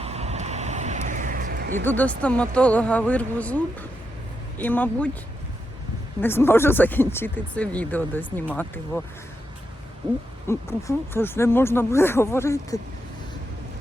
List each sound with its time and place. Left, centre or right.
0.0 s vehicle: centre
1.8 s speech: centre
6.2 s speech: centre
10.5 s speech: centre